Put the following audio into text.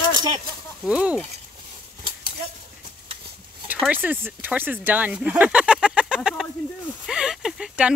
Ooh. Yep. Torse is done. That's all I can do. Done.